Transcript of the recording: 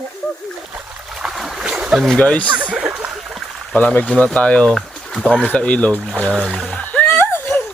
Yan guys. Palamig muna tayo. Dito kami sa ilog. Yan.